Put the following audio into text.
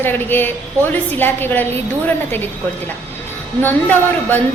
ಗಳಿಗೆ ಪೊಲೀಸ್ ಇಲಾಖೆಗಳಲ್ಲಿ ದೂರನ್ನು ತೆಗೆದುಕೊಳ್ತಿಲ್ಲ. ನೊಂದವರು ಬಂದು.